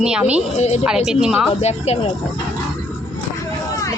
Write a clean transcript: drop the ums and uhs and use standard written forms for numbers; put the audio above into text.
আমি আর এই পেতনি মা। Back camera.